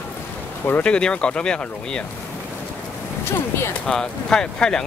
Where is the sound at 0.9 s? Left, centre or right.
Centre.